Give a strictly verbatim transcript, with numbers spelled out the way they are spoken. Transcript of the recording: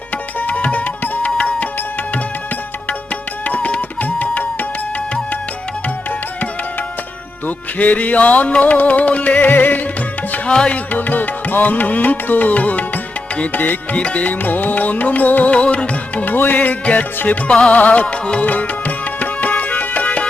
দুঃখেরই অনলে ছাই হলো অন্তর, কেঁদে কেঁদে মন মোর হয়ে গেছে পাথর।